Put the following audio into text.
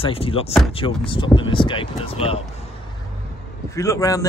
Safety locks for the children stop them escaping as well. If you look round